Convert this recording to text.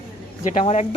যেটা আমার একদম।